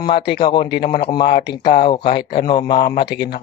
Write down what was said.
Matik ako, hindi naman ako maarteng tao kahit ano, matikin.